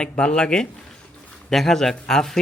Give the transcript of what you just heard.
ভাল লাগে। দেখা যাক।